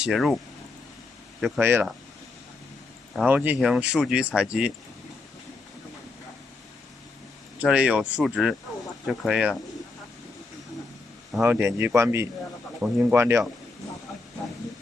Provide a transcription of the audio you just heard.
写入就可以了，然后进行数据采集，这里有数值就可以了，然后点击关闭，重新关掉。